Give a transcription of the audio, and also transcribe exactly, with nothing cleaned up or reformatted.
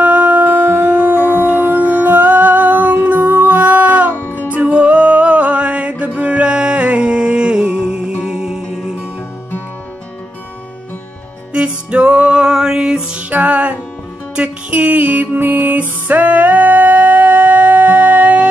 Along the wall toward the break. This door is shut to keep me safe.